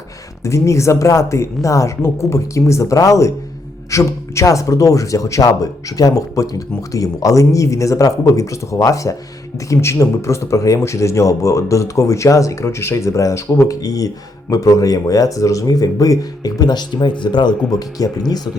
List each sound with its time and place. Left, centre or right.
0.4 s a man's voice: left